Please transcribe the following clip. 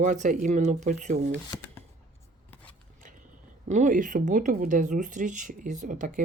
Именно по цьому. Ну і в суботу буде зустріч із отаким.